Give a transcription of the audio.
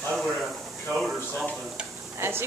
I'd wear a coat or something. As you